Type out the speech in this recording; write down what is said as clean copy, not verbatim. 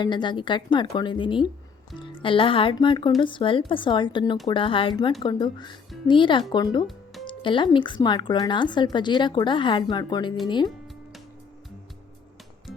ಸಣ್ಣದಾಗಿ ಕಟ್ ಮಾಡ್ಕೊಂಡಿದ್ದೀನಿ. ಎಲ್ಲ ಆ್ಯಡ್ ಮಾಡಿಕೊಂಡು ಸ್ವಲ್ಪ ಸಾಲ್ಟನ್ನು ಕೂಡ ಆ್ಯಡ್ ಮಾಡಿಕೊಂಡು ನೀರು ಹಾಕ್ಕೊಂಡು ಎಲ್ಲ ಮಿಕ್ಸ್ ಮಾಡ್ಕೊಳ್ಳೋಣ. ಸ್ವಲ್ಪ ಜೀರಾ ಕೂಡ ಆ್ಯಡ್ ಮಾಡ್ಕೊಂಡಿದ್ದೀನಿ.